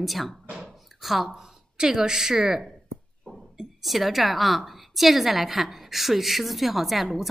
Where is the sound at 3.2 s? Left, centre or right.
Left.